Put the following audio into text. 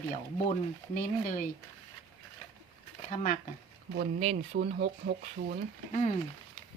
เดียวบนเน้นเลย ถ้ามักอ่ะ บนเน้น0660 อืม